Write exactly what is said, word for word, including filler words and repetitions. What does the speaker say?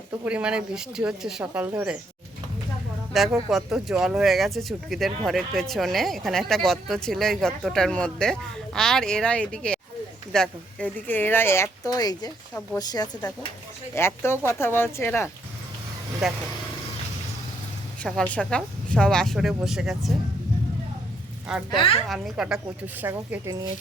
এত পরিমাণে বৃষ্টি হচ্ছে সকাল ধরে। দেখো কত জল হয়ে গেছে ছুটকিদের ঘরের পেছনে। এখানে একটা গর্ত ছিল, এই গর্তটার মধ্যে। আর এরা এদিকে দেখো, এদিকে এরা এত, এই যে সব বসে আছে, দেখো এত কথা বলছে এরা। দেখো সকাল সকাল সব আসরে বসে গেছে। আর দেখো আমি কটা কচুর শাকও কেটে নিয়েছি।